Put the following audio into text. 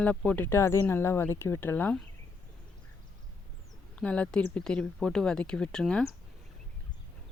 நல்லா போட்டுட்டு அதையும் நல்லா வதக்கி விட்டுறலாம். நல்லா திருப்பி திருப்பி போட்டு வதக்கி விட்டுருங்க.